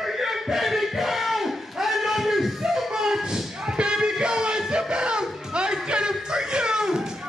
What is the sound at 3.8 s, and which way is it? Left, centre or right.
Music, centre.